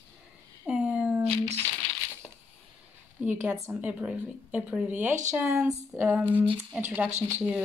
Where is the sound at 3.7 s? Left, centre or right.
Right.